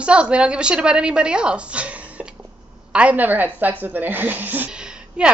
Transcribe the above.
Themselves. They don't give a shit about anybody else. I have never had sex with an Aries. Yeah,